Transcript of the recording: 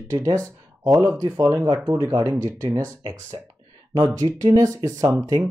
Jitteriness. All of the following are true regarding jitteriness except. Now jitteriness is something